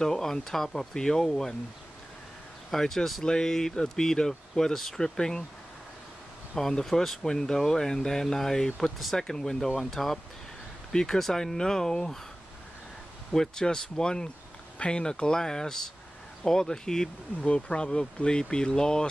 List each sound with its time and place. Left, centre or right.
0.0 s speech: centre
2.7 s speech: centre
6.7 s speech: centre
8.7 s speech: centre
10.9 s speech: centre
13.3 s speech: centre
17.4 s speech: left